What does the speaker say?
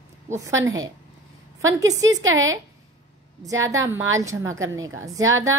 वो फ़न है। फ़न किस चीज़ का है? ज़्यादा माल जमा करने का, ज़्यादा।